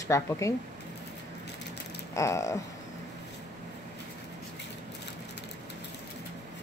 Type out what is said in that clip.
Scrapbooking.